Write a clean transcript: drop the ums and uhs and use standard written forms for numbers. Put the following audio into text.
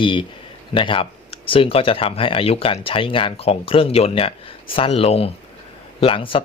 นะครับ ซึ่งก็จะทำให้อายุการใช้งานของเครื่องยนต์เนี่ยสั้นลง หลังส